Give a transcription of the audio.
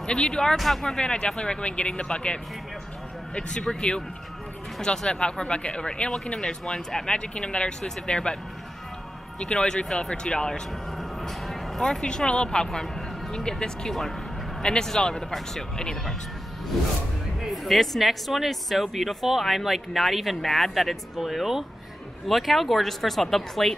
If you are a popcorn fan, I definitely recommend getting the bucket. It's super cute. There's also that popcorn bucket over at Animal Kingdom. There's ones at Magic Kingdom that are exclusive there, but you can always refill it for $2. Or if you just want a little popcorn, you can get this cute one. And this is all over the parks too, any of the parks. This next one is so beautiful. I'm like not even mad that it's blue. Look how gorgeous. First of all, the plate